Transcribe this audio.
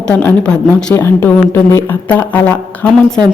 అని పద్మాక్షి అంటూ ఉంటుంది. అత్త అలా కామన్ సెన్స్.